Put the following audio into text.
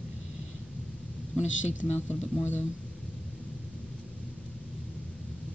I want to shape the mouth a little bit more though.